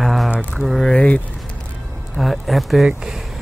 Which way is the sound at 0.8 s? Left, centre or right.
Left.